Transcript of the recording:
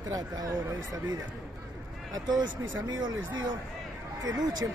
Trata ahora esta vida. A todos mis amigos les digo que luchen.